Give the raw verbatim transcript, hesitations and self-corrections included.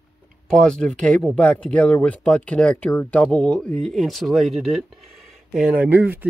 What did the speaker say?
positive cable back together with butt connector, double insulated it, and I moved